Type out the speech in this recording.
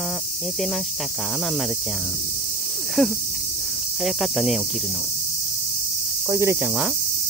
寝てましたか、まんまるちゃん。早かったね、起きるの。こいぐれちゃんは？